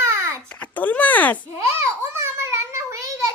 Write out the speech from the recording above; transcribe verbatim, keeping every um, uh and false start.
কাতল মাছ। হ্যাঁ, ও মা, আমার রান্না হয়েই গেছে।